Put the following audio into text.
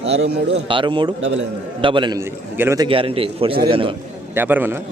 63. 63. 88. 88. గెలిమితే guarantee పొడిచేది కానీ మనం వ్యాపారమేనా?